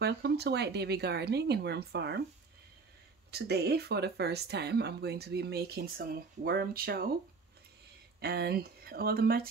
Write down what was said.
Welcome to White Davy Gardening and Worm Farm. Today, for the first time, I'm going to be making some worm chow, and all the